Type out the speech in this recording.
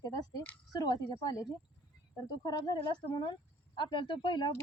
शक्यता असते सुरुवातीच्या पाल्याची. तर तो खराब झालेला असतो, म्हणून आपल्याला तो पहिला.